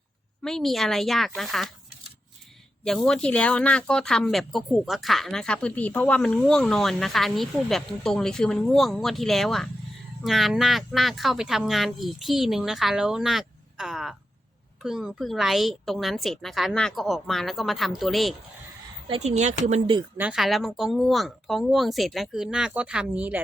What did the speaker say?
ไม่มีอะไรยากนะคะ อย่างงวดที่แล้วนาคก็ทำแบบกระขุกอะขะนะคะเพื่อนพี่เพราะว่ามันง่วงนอนนะคะอันนี้พูดแบบตรงๆเลยคือมันง่วงงวดที่แล้วอะ งานนาคเข้าไปทำงานอีกที่หนึ่งนะคะ แล้วนาค เพิ่งไลฟ์ตรงนั้นเสร็จนะคะนาคก็ออกมาแล้วก็มาทำตัวเลข และทีเนี้ยคือมันดึกนะคะ แล้วมันก็ง่วง พอง่วงเสร็จแล้วคือนาคก็ทำนี้แหละ